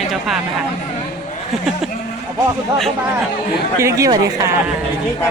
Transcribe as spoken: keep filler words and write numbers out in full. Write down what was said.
เจ้าภาพนะคะ พ่อคุณพ่อเข้ามา พี่นิกกี้สวัสดีค่ะ